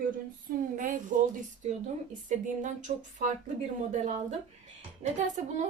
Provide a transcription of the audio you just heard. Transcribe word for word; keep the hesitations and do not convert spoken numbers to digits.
Görünsün ve gold istiyordum. İstediğimden çok farklı bir model aldım. Nedense bunu